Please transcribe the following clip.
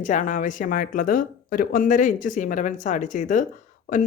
ഇഞ്ചാണ് ആവശ്യമായിട്ടുള്ളത്. ഒരു 1.5 inch seam allowance add ചെയ്ത്.